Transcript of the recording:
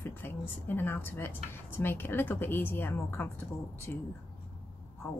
Things in and out of it to make it a little bit easier and more comfortable to hold.